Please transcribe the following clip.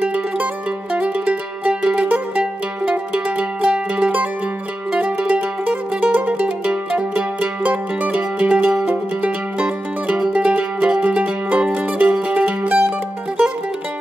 (no speech)